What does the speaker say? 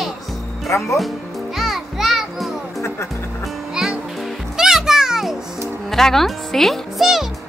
¿Rambo? No, Dragon. Dragons. ¿Dragons? ¿Sí? Sí.